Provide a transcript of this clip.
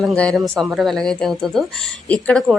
గైరమ్మ సంబరం ఎలాగైతే అవుతుందో ఇక్కడ కూడా.